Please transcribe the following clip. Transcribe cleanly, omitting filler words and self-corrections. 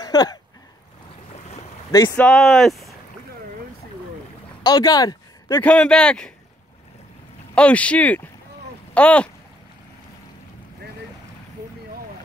They saw us. We got our own SeaWorld. Oh God, they're coming back. Oh shoot. Oh. Man, they pulled me all out.